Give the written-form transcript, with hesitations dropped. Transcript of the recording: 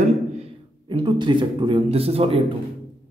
Into 3 factorial. This is for A2.